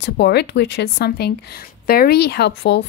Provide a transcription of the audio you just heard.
Support, which is something very helpful.